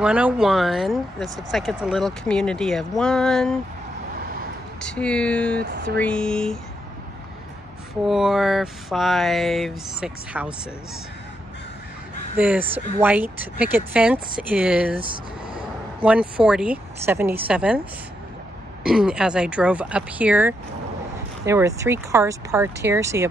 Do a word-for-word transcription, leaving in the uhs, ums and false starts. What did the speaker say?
one oh one. This looks like it's a little community of one, two, three, four, five, six houses. This white picket fence is one forty seventy-seventh. As I drove up here, there were three cars parked here, so you